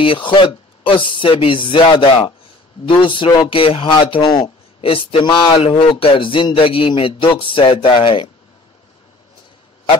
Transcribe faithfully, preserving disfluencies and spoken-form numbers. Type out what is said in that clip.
खुद उससे भी ज्यादा दूसरों के हाथों इस्तेमाल होकर जिंदगी में दुख सहता है।